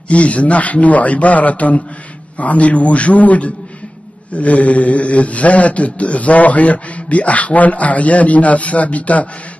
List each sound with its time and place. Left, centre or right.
0.1 s a man's voice: left